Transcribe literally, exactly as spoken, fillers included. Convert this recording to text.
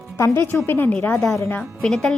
తండ్రి చూపిన నిరాదరణ, పినతల్లి.